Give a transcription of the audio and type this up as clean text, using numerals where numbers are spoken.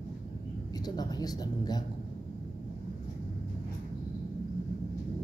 Itu namanya sudah mengganggu.